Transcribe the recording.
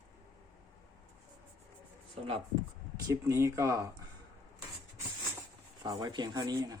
สำหรับคลิปนี้ก็ ฝากไว้เพียงเท่านี้นะ